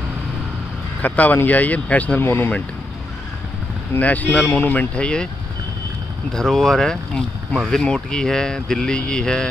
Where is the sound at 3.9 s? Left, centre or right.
Centre.